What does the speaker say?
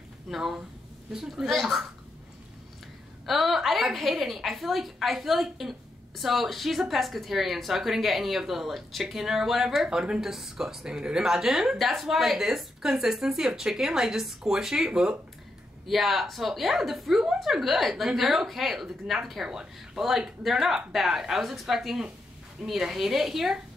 No. This one's pretty good. I didn't hate any. I feel like so she's a pescatarian, so I couldn't get any of the like chicken or whatever. That would have been disgusting, dude. Imagine. That's why. Like this consistency of chicken, like just squishy. Whoa. Yeah, so yeah, the fruit ones are good. Like they're okay. Like, not the carrot one, but like they're not bad. I was expecting me to hate it here.